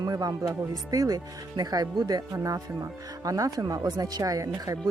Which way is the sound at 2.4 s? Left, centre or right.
Right.